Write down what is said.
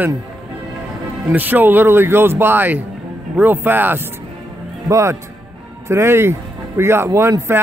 And the show literally goes by real fast. But today we got one fast.